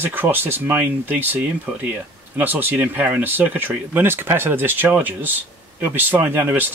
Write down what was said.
Across this main DC input here, and that's obviously then powering the circuitry. When this capacitor discharges, it'll be slowing down the rest of